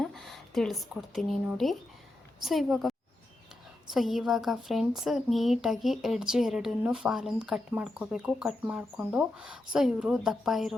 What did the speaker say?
ತಿಳಿಸ್ಕೊಡ್ತೀನಿ ನೋಡಿ. ಸೊ ಇವಾಗ ಫ್ರೆಂಡ್ಸ್, ನೀಟಾಗಿ ಎಡ್ಜ್ ಎರಡನ್ನು ಫಾಲನ್ನು ಕಟ್ ಮಾಡ್ಕೋಬೇಕು. ಕಟ್ ಮಾಡಿಕೊಂಡು, ಸೊ ಇವರು ದಪ್ಪ ಇರೋ.